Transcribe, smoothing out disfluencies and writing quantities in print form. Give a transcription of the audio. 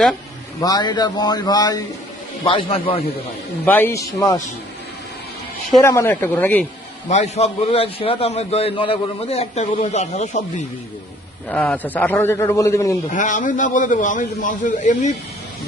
ভাই এটা বয়স ভাই 22 মাস বয়স হতে পারে। 22 মাস। সেরা মানে একটা গরু নাকি? ভাই সব গরু আজ সেরা, তার মধ্যে 9টা গরুর মধ্যে একটা গরু হয়তো 18, সব 20 20 গরু। আচ্ছা আচ্ছা, 18 যেটা বলে দেবেন কিন্তু। হ্যাঁ আমি না বলে দেবো, আমি মানুষের এমনি।